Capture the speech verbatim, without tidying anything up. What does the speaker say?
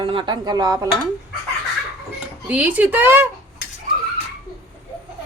అనమాట. ఇంకా లోపల దీక్షిత్.